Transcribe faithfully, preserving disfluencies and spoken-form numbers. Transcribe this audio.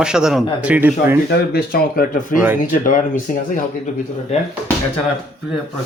অসাধারণ three D print. লিটারের বেশ চমৎকার একটা ফ্রিজ। Right. নিচে ডয়ার মিসিং আছে, হালকা একটু ভিতরে ডেন্ট। এছাড়া।